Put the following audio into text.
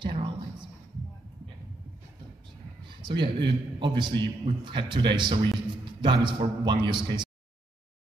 General. So yeah, obviously we've had 2 days, so we've done it for one use case.